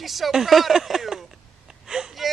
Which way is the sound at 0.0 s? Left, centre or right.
Centre.